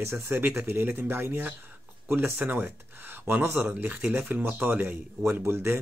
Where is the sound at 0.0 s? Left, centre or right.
Right.